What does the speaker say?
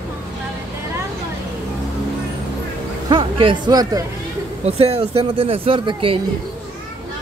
A vender algo y... ¡Ja! ¡Qué suerte! O sea, usted no tiene suerte, Kelly.